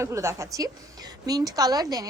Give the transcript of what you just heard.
গুলো দেখাচ্ছি, mint colour, দেন।